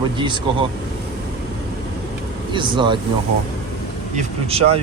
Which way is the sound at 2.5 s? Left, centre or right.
Centre.